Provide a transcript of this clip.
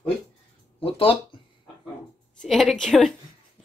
Uy, mutot. Si Eric yun.